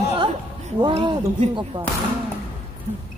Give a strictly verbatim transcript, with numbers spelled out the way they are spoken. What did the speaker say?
와, 높은 것 봐.